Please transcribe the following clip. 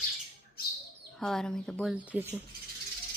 સવારમાં તો બોલતી હતી.